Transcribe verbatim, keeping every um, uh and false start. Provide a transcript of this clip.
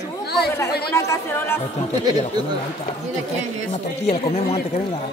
Una cacerola. Una tortilla, la comemos ahorita, una tortilla la comemos antes que venga.